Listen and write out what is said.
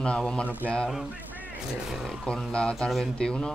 Una bomba nuclear con la TAR 21.